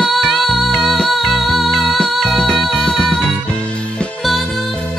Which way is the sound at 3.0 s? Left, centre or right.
Centre.